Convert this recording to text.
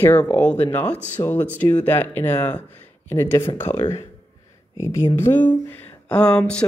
Care of all the knots. So let's do that in a different color, maybe in blue. So